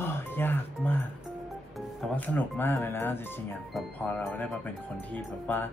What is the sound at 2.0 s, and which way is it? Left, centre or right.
Speech, centre.